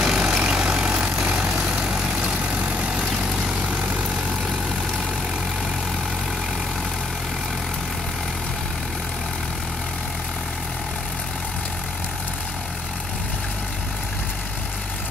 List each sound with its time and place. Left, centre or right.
0.0 s vehicle: centre